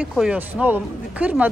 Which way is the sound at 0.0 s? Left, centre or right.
Centre.